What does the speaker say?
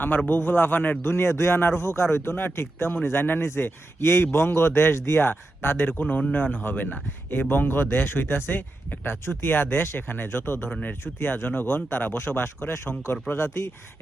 আমার বউ ফুলাফানের দুনিয়া দুই আনার উপকার হইতো না, ঠিক তেমনই জানা নিছে এই বঙ্গদেশ দিয়া তাদের কোনো উন্নয়ন হবে না। এই বঙ্গদেশ হইতাছে একটা চুতিয়া দেশ, এখানে যত ধরনের চুতিয়া জনগণ তারা বসবাস করে, সংকর প্রজাতি।